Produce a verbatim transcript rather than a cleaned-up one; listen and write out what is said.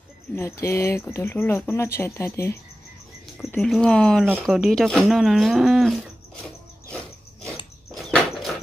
Là chị của tôi lúc là cũng nó chạy ta chị của tôi lúc là cầu đi đâu cũng nó nữa.